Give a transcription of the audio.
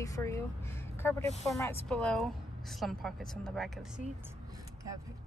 For you. Carpeted floor mats below, slim pockets on the back of the seats. You have